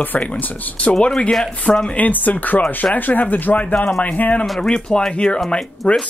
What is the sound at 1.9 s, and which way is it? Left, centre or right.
Speech, left.